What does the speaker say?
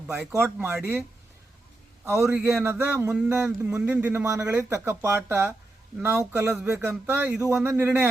Boycott ಮಾಡಿ ಅವರಿಗೆ ಏನದ ಮುಂದಿನ ದಿನಮಾನಗಳಿಗೆ ತಕ್ಕ ಪಾಠ ನಾವು ಕಲಿಸ್ಬೇಕಂತ ಇದು ಒಂದು ನಿರ್ಣಯ.